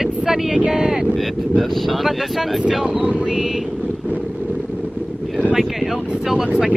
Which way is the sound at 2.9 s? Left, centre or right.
Right.